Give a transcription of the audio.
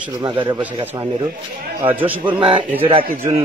जोशीपुरमा गरेर बसेका छौँ हामीहरू। जोशीपुरमा हिजो राति जुन।